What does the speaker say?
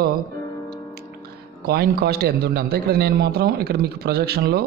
Coin cost ఎంత ఉంటే అంత. ఇక్కడ నేను మాత్రం ఇక్కడ మీకు ప్రొజెక్షన్లో